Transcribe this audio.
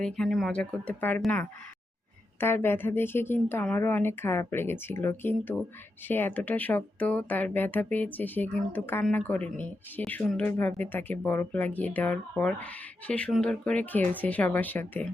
এখানে মজা করতে পারবে না। তার ব্যথা দেখে কিন্তু আমারও অনেক খারাপ লেগেছিল, কিন্তু সে এতটা শক্ত, তার ব্যথা পেয়েছে, সে কিন্তু কান্না করেনি। সে সুন্দরভাবে তাকে বরফ লাগিয়ে দেওয়ার পর সে সুন্দর করে খেলছে সবার সাথে।